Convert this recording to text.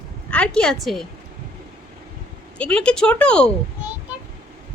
আর কি আছে? এগুলো কি ছোট?